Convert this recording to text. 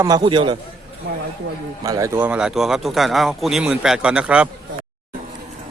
มาคู่เดียวเหรอ มาหลายตัวอยู่ มาหลายตัวมาหลายตัวครับทุกท่านอ้าวคู่นี้18,000ก่อนนะครับ